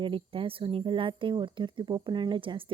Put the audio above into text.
ಇತ್ತೆ. ಸೊ ನಿಗಲಾತೆ ಒರ್ತಿ ಒರ್ತಿ ಪೋಪುನಂಡ ಜಾಸ್ತಿ.